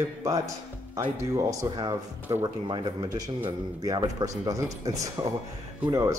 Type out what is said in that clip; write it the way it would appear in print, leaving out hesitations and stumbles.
But I do also have the working mind of a magician, and the average person doesn't, and so who knows?